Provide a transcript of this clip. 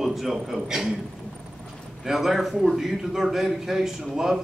Zelco community. Now therefore, due to their dedication and love